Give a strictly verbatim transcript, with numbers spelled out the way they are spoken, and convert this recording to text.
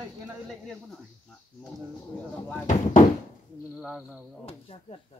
គេនៅលេខរៀងប៉ុណ្ណោះ ឡើងឡើងនៅ ចាគិត។